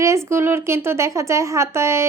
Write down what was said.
ড্রেসগুলোর কিন্তু দেখা যায় হাতায়।